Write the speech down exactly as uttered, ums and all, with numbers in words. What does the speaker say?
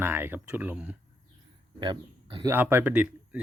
น่ายครับชุดหลุม แบบคือเอาไปประดิษฐ์